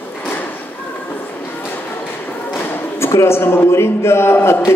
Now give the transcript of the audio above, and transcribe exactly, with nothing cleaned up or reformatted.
В красном углу ринга.